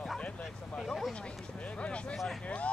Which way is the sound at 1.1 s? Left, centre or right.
Left.